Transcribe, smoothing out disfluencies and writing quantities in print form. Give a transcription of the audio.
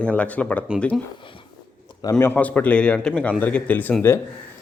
15 లక్షలు పడుతుంది. Ramya hospital area అంటే మీకు అందరికీ తెలిసిందే.